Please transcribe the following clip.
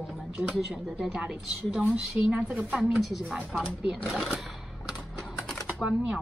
我们就是选择在家里吃东西。那这个拌面其实蛮方便的，关庙。